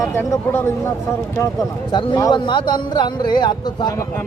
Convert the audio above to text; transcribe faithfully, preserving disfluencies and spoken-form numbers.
ಹೆಂಗ ಬಿಡಲ್ಲ, ಇನ್ನ ಹತ್ತು ಸಾವಿರ ಕೇಳ್ತಾನ. ಸರ್, ನೀವು ಒಂದು ಮಾತು ಅಂದ್ರೆ ಅನ್ರಿ, ಹತ್ತು ಸಾವಿರ.